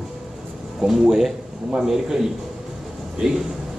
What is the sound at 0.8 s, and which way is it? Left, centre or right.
Speech, centre.